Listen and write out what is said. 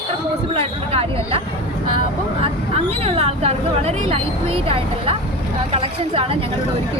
അത്ര പോസിബിൾ ആയിട്ടുള്ള കാര്യമല്ല. അപ്പം അങ്ങനെയുള്ള ആൾക്കാർക്ക് വളരെ ലൈറ്റ് വെയിറ്റ് ആയിട്ടുള്ള കളക്ഷൻസ് ആണ് ഞങ്ങളിവിടെ ഒരുക്കി.